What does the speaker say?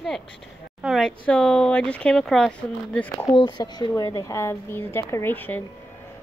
Next. Alright, so I just came across this cool section where they have these decoration.